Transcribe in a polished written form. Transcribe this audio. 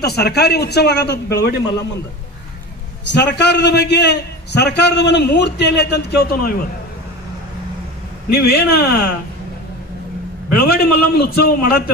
ಸರ್ಕಾರಿ ಉತ್ಸವ ಆಗತ್ತ ಬೆಳವಡಿ ಮಲ್ಲಮ್ಮಂದ. ಸರ್ಕಾರದ ಬಗ್ಗೆ ಸರ್ಕಾರದ ಒಂದು ಮೂರ್ತಿಯಲ್ಲಿ ಐತೆ ಅಂತ ಕೇಳ್ತಾವ ನಾವು ಇವತ್ತು. ನೀವೇನ ಬೆಳವಡಿ ಮಲ್ಲಮ್ಮನ ಉತ್ಸವ ಮಾಡತ್ತಿರ.